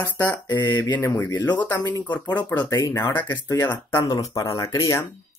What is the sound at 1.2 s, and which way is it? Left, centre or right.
Speech, left.